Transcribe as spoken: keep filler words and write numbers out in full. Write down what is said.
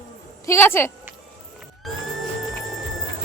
ঠিক আছে।